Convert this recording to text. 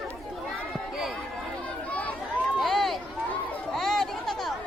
এই, এদিকে তাকাও।